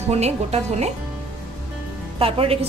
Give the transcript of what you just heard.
ধনে, গোটা ধনে। তারপরে রেখেছি।